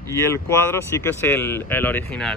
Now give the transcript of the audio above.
Y el cuadro sí que es el original.